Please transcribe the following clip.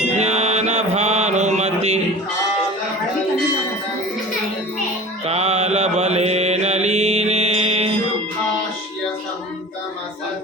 ಜ್ಞಾನಭಾನುಮತಿ ಕಾಲಬಲೇನ ಲೀನೆ.